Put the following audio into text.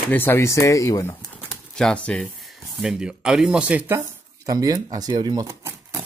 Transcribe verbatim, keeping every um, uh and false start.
Les avisé y bueno, ya se vendió. Abrimos esta también, así abrimos.